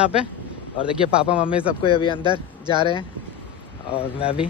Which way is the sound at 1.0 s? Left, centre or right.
Centre.